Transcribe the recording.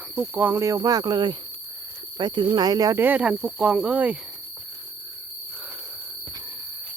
ผู้กองเร็วมากเลย ไปถึงไหนแล้วเด้ท่านผู้กองเอ้ย